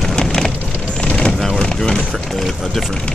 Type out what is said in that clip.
Now we're doing a different